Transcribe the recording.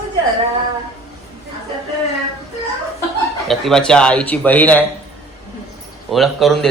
प्रतिभाच्या आईची बहीण आहे, ओळख करून.